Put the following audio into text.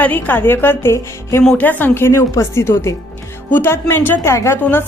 कार्यकर्ते हे मोठ्या संख्येने उपस्थित होते. हुतात्म्यांच्या त्यागातूनच.